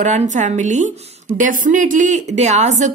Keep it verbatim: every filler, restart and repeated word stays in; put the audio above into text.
Family. Definitely they ask the